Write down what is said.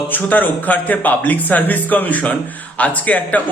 স্বচ্ছতা রক্ষার্থে public service commission আজকে একটা